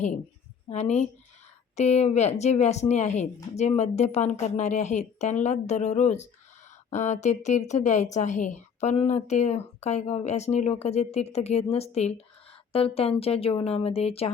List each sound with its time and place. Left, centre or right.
0.7 s a woman's voice: left